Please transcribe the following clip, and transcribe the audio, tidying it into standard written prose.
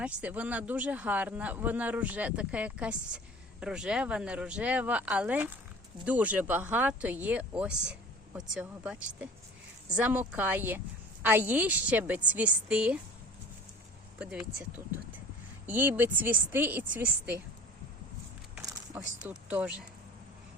Бачите, вона дуже гарна, вона така якась рожева, не рожева, але дуже багато є ось оцього, бачите, замокає. А їй ще би цвісти. Подивіться тут. Їй би цвісти і цвісти. Ось тут теж.